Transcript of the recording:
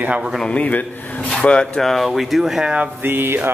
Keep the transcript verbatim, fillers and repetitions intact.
How we're going to leave it, but uh, we do have the uh,